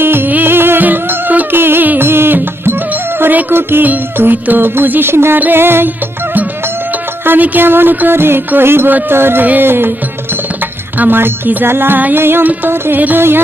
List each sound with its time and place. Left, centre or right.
0.0 s music: right
7.3 s music: right
10.9 s music: right